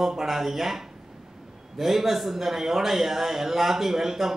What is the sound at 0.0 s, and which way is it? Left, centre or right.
A man's voice, centre.